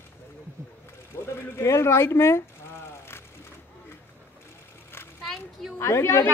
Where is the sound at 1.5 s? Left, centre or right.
Left.